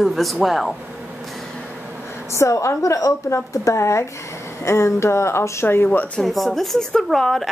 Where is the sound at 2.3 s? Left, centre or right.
Left.